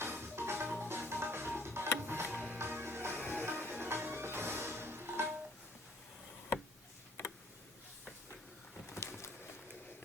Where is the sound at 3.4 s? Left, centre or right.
Right.